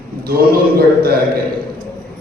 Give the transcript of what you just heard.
दोन दोन गट तयार केले.